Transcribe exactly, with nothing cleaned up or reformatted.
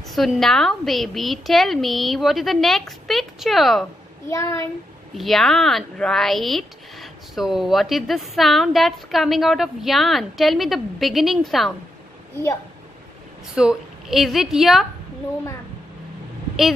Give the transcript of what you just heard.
So now, baby, tell me, what is the next picture? Yarn. Yarn, right? So what is the sound that's coming out of yarn? Tell me the beginning sound. Yeah. So is it ya? No, ma'am. Is